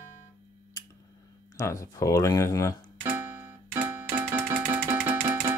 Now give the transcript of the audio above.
That's appalling, isn't it?